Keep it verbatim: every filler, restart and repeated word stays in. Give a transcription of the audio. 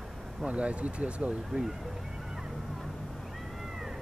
Come on, guys, get to let's go. Breathe.